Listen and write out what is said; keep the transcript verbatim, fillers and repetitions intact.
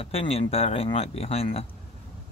Pinion bearing right behind the